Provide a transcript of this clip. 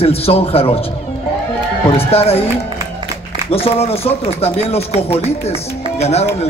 El son jarocho. Por estar ahí, no solo nosotros, también los cojolites ganaron el